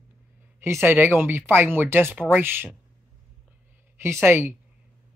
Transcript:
He say they're going to be fighting with desperation. He say